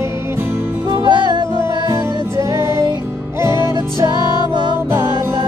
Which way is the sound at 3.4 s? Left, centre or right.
Right.